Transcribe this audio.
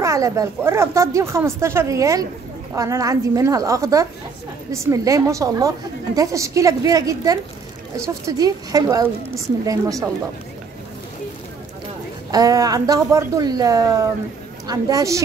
على بالكم. الربطات دي ب 15 ريال، طبعا أنا عندي منها الأخضر. بسم الله ما شاء الله، عندها تشكيله كبيرة جدا. شفتوا دي حلوة قوي، بسم الله ما شاء الله. عندها برضو عندها.